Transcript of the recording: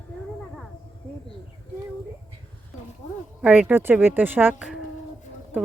আর এটা হচ্ছে বেতো শাক।